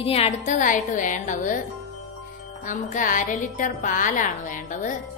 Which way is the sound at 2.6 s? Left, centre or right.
Left.